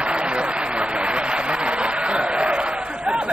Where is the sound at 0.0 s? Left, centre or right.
Right.